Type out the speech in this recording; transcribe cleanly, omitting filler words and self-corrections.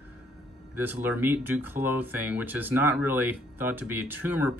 This Lhermitte-Duclos thing, which is not really thought to be a tumor.